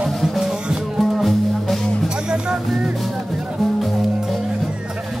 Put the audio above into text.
A nana min?